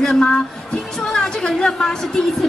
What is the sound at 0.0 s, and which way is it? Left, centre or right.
Speech, centre.